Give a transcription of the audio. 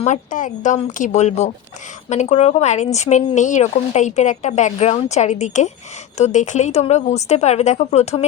আমারটা একদম কি বলবো, মানে কোনো রকম অ্যারেঞ্জমেন্ট নেই, এরকম টাইপের একটা ব্যাকগ্রাউন্ড চারিদিকে। তো দেখলেই তোমরা বুঝতে পারবে। দেখো প্রথমে।